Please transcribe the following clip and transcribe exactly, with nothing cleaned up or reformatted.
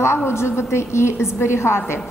Залагоджувати і зберігати.